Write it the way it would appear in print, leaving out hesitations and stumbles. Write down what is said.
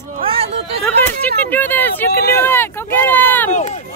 All right, Lucas. Lucas, you can do this. You can do it. Go get him.